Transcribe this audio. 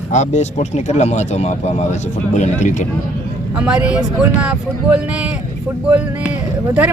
આ બે સ્પોર્ટ્સને કેટલા મહત્વમાં આપવામાં આવે છે, ફૂટબોલ અને ક્રિકેટને? અમારી સ્કૂલમાં ફૂટબોલને વધારે.